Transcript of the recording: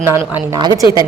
అని నాగచైతన్య.